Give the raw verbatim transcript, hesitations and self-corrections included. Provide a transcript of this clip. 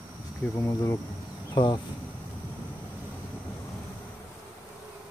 Let's give them a little puff.